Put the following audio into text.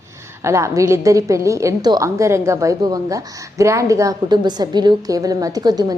అలా వీళ్ళిద్దరి పెళ్లి ఎంతో అంగరంగ వైభవంగా గ్రాండ్గా కుటుంబ సభ్యులు కేవలం అతి కొద్ది మంది.